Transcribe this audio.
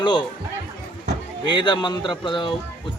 వేద మంత్ర.